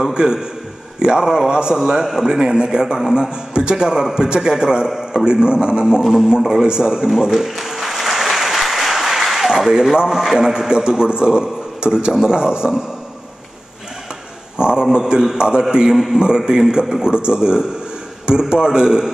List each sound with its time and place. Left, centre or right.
0.1 s a man's voice: centre
1.2 s a man's voice: centre
1.5 s a man's voice: right
5.2 s a man's voice: right
7.2 s applause: centre; by 11.4 s right
11.8 s a man's voice: right
14.6 s a man's voice: right